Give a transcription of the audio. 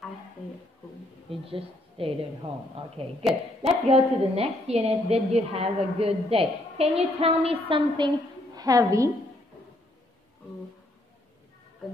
I stay at home. You just stayed at home. Okay, good. Let's go to the next unit. Did you have a good day? Can you tell me something heavy?